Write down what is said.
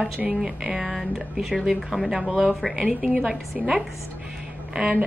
Watching, and be sure to leave a comment down below for anything you'd like to see next. And